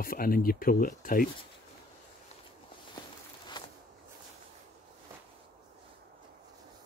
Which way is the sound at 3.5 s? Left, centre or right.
Centre.